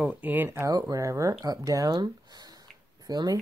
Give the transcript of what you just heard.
Go in, out, whatever, up, down. Feel me?